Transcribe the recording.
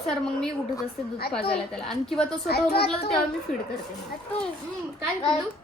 Sir मग मी उठत असते दूध पाजायला त्याला, आणि किंवा तो स्वतः उठला तर तेव्हा मी फीड करते. काय पिल्लू?